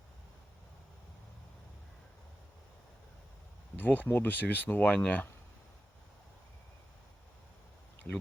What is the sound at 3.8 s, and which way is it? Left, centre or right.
Speech, left.